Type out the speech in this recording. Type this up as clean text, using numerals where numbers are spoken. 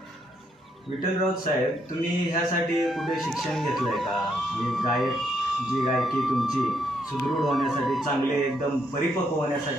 विठ्ठल राऊत साहेब, तुम्ही ह्यासाठी कुठे शिक्षण घेतलं आहे का? म्हणजे गायक जी गायकी तुमची सुदृढ होण्यासाठी, चांगले एकदम परिपक्व होण्यासाठी.